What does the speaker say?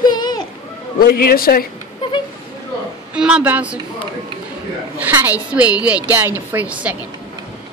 What did you just say? I'm on Bowser. I swear you're gonna die in the first second.